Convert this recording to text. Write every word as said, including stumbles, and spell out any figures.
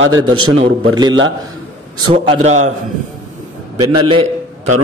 ಆದರೆ ದರ್ಶನ್ ಅವರು ಬರಲಿಲ್ಲ. ಸೊ ಅದರ ಬೆನ್ನಲ್ಲೇ ತರುಣ್.